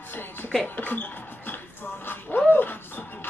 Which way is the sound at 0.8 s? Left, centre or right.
Left.